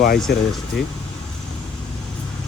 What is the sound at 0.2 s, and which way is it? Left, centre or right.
Speech, centre.